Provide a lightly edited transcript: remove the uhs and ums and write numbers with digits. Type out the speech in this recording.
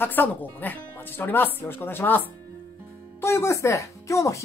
たくさんのご応募ね、お待ちしております。よろしくお願いします。ということですね、今日の